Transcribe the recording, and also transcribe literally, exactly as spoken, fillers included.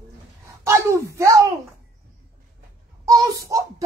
Alhoewel ons op.